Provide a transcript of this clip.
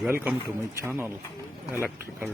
Welcome to my channel Electrical.